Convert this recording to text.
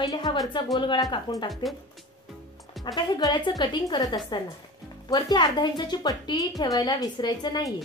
पहिले हा वरचा गोल गळा कापून टाकते. आता हे गळ्याचं कटिंग करत असताना वरती अर्धा इंचाची पट्टी ठेवायला विसरायचं नाहीये.